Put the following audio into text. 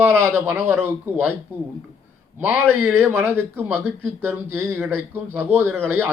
எதிர்பாராத பணவரவுக்கு வாய்ப்பு உண்டு. மாலையிலே மனதுக்கு மகிழ்ச்சி தரும் செய்தி கிடைக்கும். சகோதரர்களை.